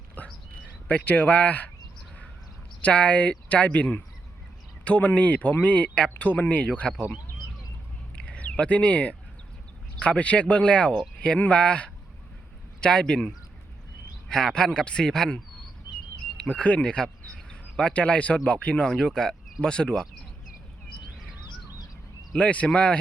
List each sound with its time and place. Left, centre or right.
0.2 s a sound: left
0.9 s speech: left
2.8 s speech: left
8.1 s a sound: left
10.0 s speech: left
16.4 s speech: centre
22.4 s speech: left